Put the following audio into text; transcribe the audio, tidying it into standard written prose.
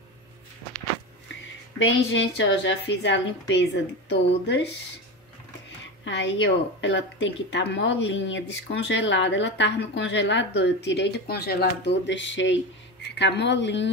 Bem, gente, ó, já fiz a limpeza de todas. Aí, ó, ela tem que tá molinha, descongelada. Ela tava no congelador, eu tirei do congelador, deixei ficar molinha.